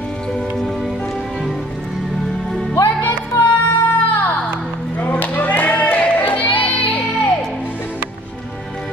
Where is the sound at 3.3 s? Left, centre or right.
Left.